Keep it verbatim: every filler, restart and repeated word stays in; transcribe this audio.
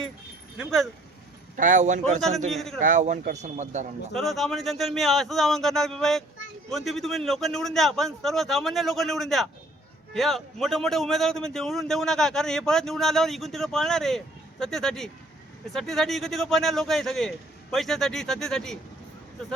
नेमकं काय आव्हान करसान कोण चाललं तुम्ही तुम्ही? तिकडं? काय आव्हान करसान मतदारांना? सर्वसामान्य जनतेला मी असंच आवाहन करणार की बाबा, एक कोणती बी तुम्ही लोक निवडून द्या, पण सर्वसामान्य लोक निवडून द्या. हे मोठे मोठे उमेदवार तुम्ही निवडून देऊ नका, कारण हे परत निवडून आल्यावर इकडून तिकडे पळणार आहे सत्तेसाठी. हे सत्तेसाठी इकडे तिकडे पळणार लोक आहे सगळे, पैशासाठी, सत्तेसाठी. तर.